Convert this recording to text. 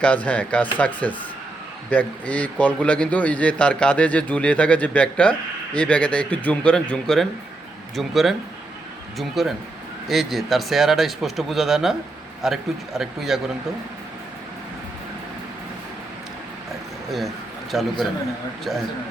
কাজ, হ্যাঁ, কাজ সাকসেস। ব্যাগ, এই কলগুলো কিন্তু এই যে তার কাঁধে যে ঝুলিয়ে থাকা যে ব্যাগটা, এই ব্যাগেতে একটু জুম করেন, জুম করেন, জুম করেন, জুম করেন। এই যে তার চেহারাটা স্পষ্ট বোঝা যায় না। আরেকটু, আরেকটু ইয়া করেন তো, চালু করেন।